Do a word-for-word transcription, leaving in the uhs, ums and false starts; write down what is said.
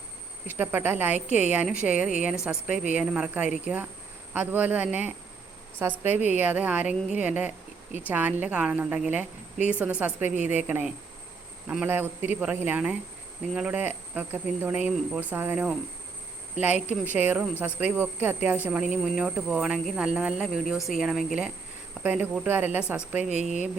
ഇഷ്ടപ്പെട്ടാൽ ലൈക്ക് ചെയ്യാനും ഷെയർ ചെയ്യാനും സബ്സ്ക്രൈബ് ചെയ്യാനും മറക്കാതിരിക്കുക. അതുപോലെ തന്നെ സബ്സ്ക്രൈബ് ചെയ്യാതെ ആരെങ്കിലും എന്റെ ഈ ചാനൽ കാണുന്നുണ്ടെങ്കിൽ പ്ലീസ് ഒന്ന് സബ്സ്ക്രൈബ് ചെയ്തേക്കണേ. നമ്മളെ ഒത്തിരി പുറകിലാണ്. നിങ്ങളുടെ ഒക്കെ പിന്തുണയും പ്രോത്സാഹനവും ലൈക്കും ഷെയറും സബ്സ്ക്രൈബും ഒക്കെ അത്യാവശ്യമാണ് ഇനി മുന്നോട്ട് പോകണമെങ്കിൽ, നല്ല നല്ല വീഡിയോസ് ചെയ്യണമെങ്കിൽ. അപ്പോൾ എന്റെ കൂട്ടുകാരെല്ലാം സബ്സ്ക്രൈബ് ചെയ്യുകയും.